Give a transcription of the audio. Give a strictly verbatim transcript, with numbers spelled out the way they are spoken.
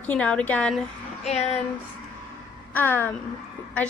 Working out again, and um, I